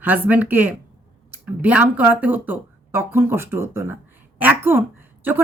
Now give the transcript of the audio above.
হাজব্যান্ডকে ব্যায়াম করাতে হতো, তখন কষ্ট হতো না। এখন যখন